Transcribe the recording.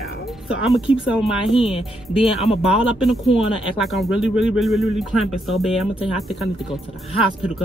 So I'm gonna keep some in my hand. Then I'm gonna ball up in the corner, act like I'm really, really, really, really, really cramping so bad. I'm gonna tell you, I think I need to go to the hospital.